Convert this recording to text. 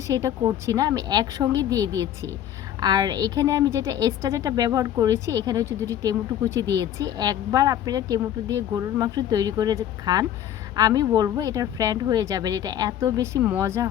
সেটা করছি না, আমি একসঙ্গে দিয়ে দিয়েছি। আর এখানে আমি যেটা এক্সট্রা যেটা ব্যবহার করেছি, এখানে হচ্ছে দুটি টমেটো কুচি দিয়েছি। একবার আপনারা টমেটো দিয়ে গরুর মাংস তৈরি করে খান, আমি বলবো এটার ফ্রেন্ড হয়ে যাবেন, এটা এত বেশি মজা।